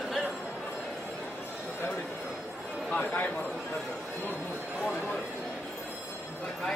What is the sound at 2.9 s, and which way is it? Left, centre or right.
Speech, left.